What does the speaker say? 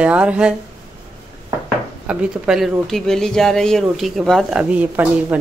तैयार है। अभी तो पहले रोटी बेली जा रही है, रोटी के बाद अभी ये पनीर बने।